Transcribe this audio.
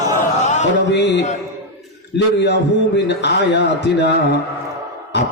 ও নবী, লিরিয়াহু মিন আয়াতিনা।